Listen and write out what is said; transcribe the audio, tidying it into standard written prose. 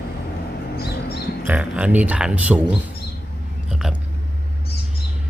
อันนี้ฐานสูง นะครับ